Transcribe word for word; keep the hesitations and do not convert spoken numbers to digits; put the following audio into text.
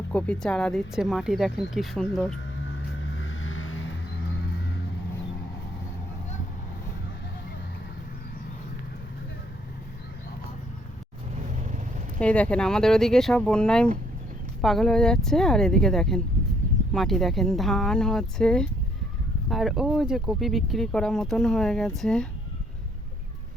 Copy চারা দিচ্ছে, মাটি দেখেন কি সুন্দর। এই দেখেন আমাদের ওদিকে সব বন্যায় পাগল হয়ে যাচ্ছে, আর এদিকে দেখেন মাটি দেখেন ধান হচ্ছে, আর ও যে কপি বিক্রি করার মতন হয়ে গেছে।